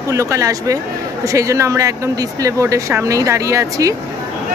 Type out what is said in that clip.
Local আসবে, তো সেই জন্য আমরা একদম ডিসপ্লে বোর্ডের সামনেই দাঁড়িয়ে আছি।